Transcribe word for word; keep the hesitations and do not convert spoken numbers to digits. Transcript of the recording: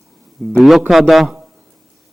Blokada.